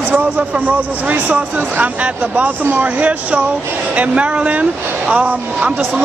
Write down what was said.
Rosa from Rosa's Resources. I'm at the Baltimore Hair Show in Maryland. I'm just a